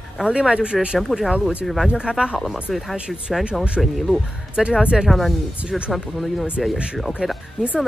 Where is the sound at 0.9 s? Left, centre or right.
Centre.